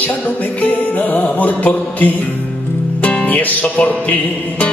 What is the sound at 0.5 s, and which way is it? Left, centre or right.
Music, left.